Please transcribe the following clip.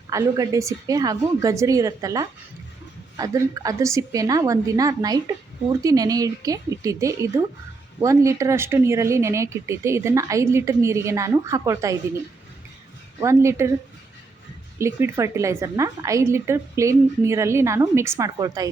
ಆಲೂಗಡ್ಡೆ ಸಿಪ್ಪೆ ಹಾಗೂ ಗಜ್ಜರಿ ಇರುತ್ತಲ್ಲ, ಅದ್ರ ಸಿಪ್ಪೆನ ಒಂದಿನ ನೈಟ್ ಪೂರ್ತಿ ನೆನೆಯಕ್ಕೆ ಇಟ್ಟಿದ್ದೆ. ಇದು 1 ಲೀಟರಷ್ಟು ನೀರಲ್ಲಿ ನೆನೆಯೋಕ್ಕಿಟ್ಟಿದ್ದೆ. ಇದನ್ನು 5 ಲೀಟರ್ ನೀರಿಗೆ ನಾನು ಹಾಕ್ಕೊಳ್ತಾ ಇದ್ದೀನಿ. 1 ಲೀಟರ್ ಲಿಕ್ವಿಡ್ ಫರ್ಟಿಲೈಸರ್ನ 5 ಲೀಟರ್ ಪ್ಲೇನ್ ನೀರಲ್ಲಿ ನಾನು ಮಿಕ್ಸ್ ಮಾಡ್ಕೊಳ್ತಾ ಇದ್ದೀನಿ.